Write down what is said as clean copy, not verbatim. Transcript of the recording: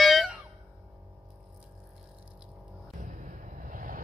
(no speech)